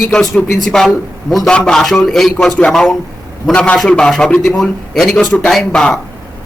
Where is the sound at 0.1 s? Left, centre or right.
Centre.